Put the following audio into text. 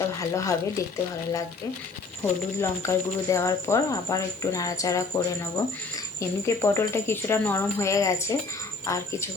ভালো হবে, দেখতে ভালো লাগবে। হলুদ লঙ্কার গুঁড়ো দেওয়ার পর আবার একটু নাড়াচাড়া করে নেব। এমনিতে পটলটা কিছুটা নরম হয়ে গেছে, আর কিছু।